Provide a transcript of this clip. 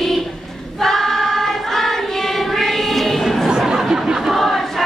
5 onion rings, 4.